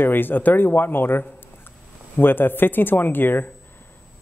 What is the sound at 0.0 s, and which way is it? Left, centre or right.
A man's voice, left.